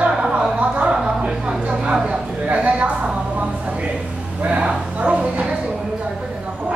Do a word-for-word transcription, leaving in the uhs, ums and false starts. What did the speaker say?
နားထောင်ငါပြောတာနားထောင်ကြောက်မှပြောနိုင်ငံခြားဆံမှာဘာမှမဆိုင် ဝယ်နော် ငါတို့ဝင်နေတဲ့ချိန်ဝင်လို့ရတယ်ပြတယ်တော့။